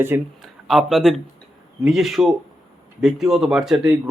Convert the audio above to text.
চাইছেন আপনাদের নিজস্ব ব্যক্তিগত বার্থ চার্টে।